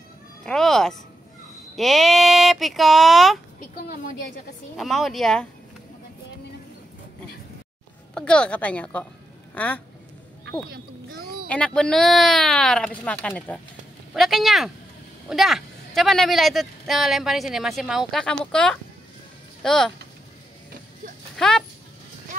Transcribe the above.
Terus. Ye, Piko. Piko nggak mau diajak ke sini. Nggak mau dia. Pegel katanya kok. Hah? Aku yang pegel. Enak bener habis makan itu. Udah kenyang? Udah. Coba Nabila itu lempar di sini. Masih maukah kamu kok? Tuh. Hap.